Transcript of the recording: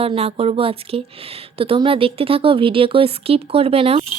না করব আজকে। তো তোমরা দেখতে থাকো, ভিডিওকে স্কিপ করবে না।